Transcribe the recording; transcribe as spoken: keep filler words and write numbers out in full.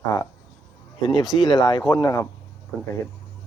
อ่า เห็น FC หลายๆคนนะครับ เพิ่นก็เฮ็ด